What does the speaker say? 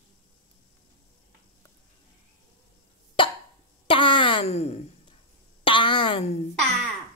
T, tan. Tan. Tan.